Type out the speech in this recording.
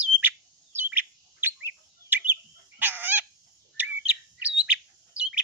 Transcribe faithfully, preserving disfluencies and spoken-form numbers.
(no speech)